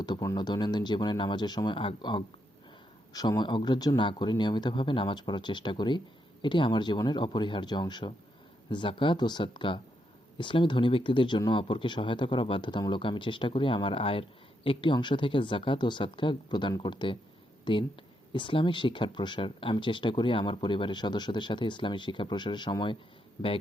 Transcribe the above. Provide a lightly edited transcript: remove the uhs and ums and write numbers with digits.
গুরুত্বপূর্ণ। দৈনন্দিন জীবনে নামাজের সময় অগ্রাহ্য না করে নিয়মিতভাবে নামাজ পড়ার চেষ্টা করি। এটি আমার জীবনের অপরিহার্য অংশ। যাকাত ও সাদকা। ইসলামী ধনী ব্যক্তিদের জন্য অপরকে সহায়তা করা বাধ্যতামূলক। আমি চেষ্টা করি আমার আয়ের একটি অংশ থেকে যাকাত ও সাদকা প্রদান করতে। ৩. ইসলামিক শিক্ষার প্রসার। আমি চেষ্টা করি আমার পরিবারের সদস্যদের সাথে ইসলামিক শিক্ষা প্রসারের সময় ব্যয়।